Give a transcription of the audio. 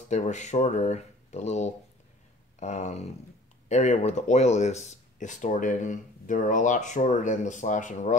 They were shorter. The little area where the oil is stored in, they're a lot shorter than the Slash and